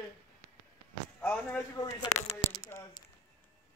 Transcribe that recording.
I don't know if you go reach again because.